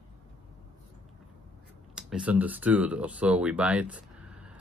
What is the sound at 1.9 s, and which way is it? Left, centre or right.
Speech, centre.